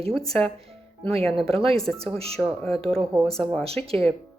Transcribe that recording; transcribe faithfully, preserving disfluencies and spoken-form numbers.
Ну, я не брала із-за цього, що дорого заважить.